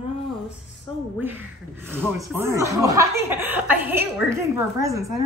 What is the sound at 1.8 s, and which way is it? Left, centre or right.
Speech, centre.